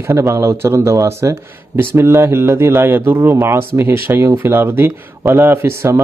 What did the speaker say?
এখানে বাংলা উচ্চারণ দেওয়া আছে, বিসমিল্লাহিল্লাযী লা ইয়াদুররু মা ইসমিহি শাইউন ফিল আরদি ওয়ালা ফিস।